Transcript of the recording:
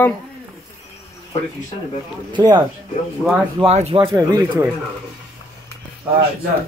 But if you send it back to the Cleon, he wants me to read it to her. All right, look.